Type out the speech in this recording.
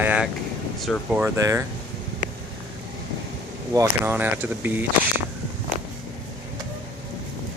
Kayak, surfboard there. Walking on out to the beach.